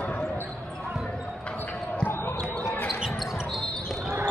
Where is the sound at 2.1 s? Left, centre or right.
Left.